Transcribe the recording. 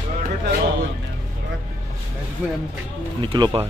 Nikilopa.